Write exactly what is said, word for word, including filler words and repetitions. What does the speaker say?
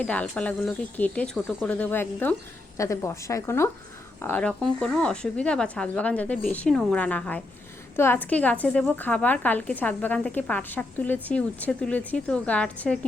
ডালপালাগুলোকে কেটে ছোট করে দেবো একদম, যাতে বর্ষায় কোনো রকম কোনো অসুবিধা বা ছাদ বাগান যাতে বেশি নোংরা না হয়। তো আজকে গাছে দেবো খাবার। কালকে ছাদ বাগান থেকে পাট শাক তুলেছি, উচ্ছে তুলেছি, তো গাছে।